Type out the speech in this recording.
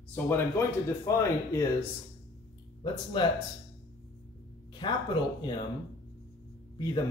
So what I'm going to define is, let's let capital M be the